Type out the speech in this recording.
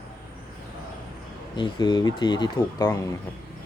นี่คือวิธีที่ถูกต้องนะครับ